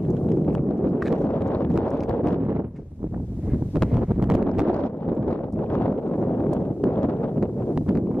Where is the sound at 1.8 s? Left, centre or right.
Left.